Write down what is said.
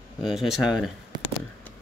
Sơ sơ này.